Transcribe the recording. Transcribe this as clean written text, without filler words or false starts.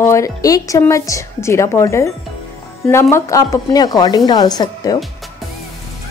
और 1 चम्मच जीरा पाउडर। नमक आप अपने अकॉर्डिंग डाल सकते हो।